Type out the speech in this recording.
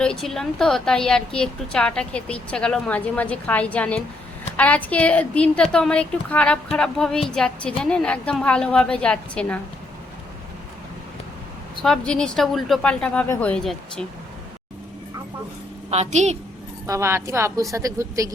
রয়েছিলাম তো, তাই আর কি একটু চাটা খেতে ইচ্ছা গেল, মাঝে মাঝে খাই জানেন। আর আজকে দিনটা তো আমার একটু খারাপ খারাপভাবেই যাচ্ছে জানেন, একদম ভালোভাবে যাচ্ছে না, সব জিনিসটা উল্টো পাল্টাভাবে হয়ে যাচ্ছে। আতিফ বাবা, আতিফ আব্বুর সাথে ঘুরতে।